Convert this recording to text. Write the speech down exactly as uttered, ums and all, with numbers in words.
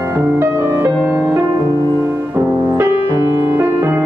(no speech)